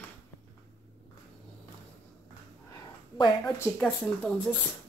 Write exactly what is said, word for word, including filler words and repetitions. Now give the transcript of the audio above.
Bueno, chicas, entonces.